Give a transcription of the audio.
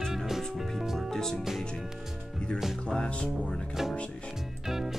To notice when people are disengaging, either in the class or in a conversation.